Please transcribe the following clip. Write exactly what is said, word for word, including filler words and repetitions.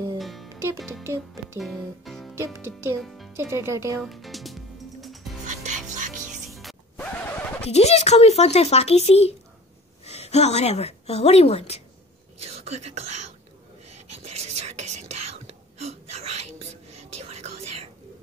Funtime Flocky. Did you just call me Funtime Flocky? Oh, whatever. Uh, what do you want? You look like a clown. And there's a circus in town. Oh, that rhymes. Do you want to go there?